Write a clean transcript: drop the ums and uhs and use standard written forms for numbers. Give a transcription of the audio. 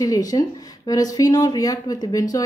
Whereas phenol react with the benzoyl